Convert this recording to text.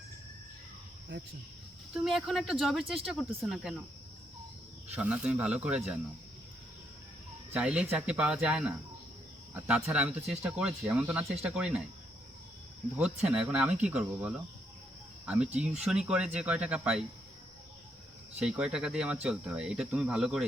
তুমি এখন একটা জবের চেষ্টা করতেছো না কেন? স্বর্ণা, তুমি ভালো করে জানো চাইলেই চাকরি পাওয়া যায় না। আর তাছাড়া আমি তো চেষ্টা করেছি, এমন তো না চেষ্টা করি নাই, কিন্তু হচ্ছে না। এখন আমি কি করব বলো? আমি টিউশনি করে যে কয় টাকা পাই সেই কয় টাকা দিয়ে আমার চলতে হয়, এটা তুমি ভালো করে।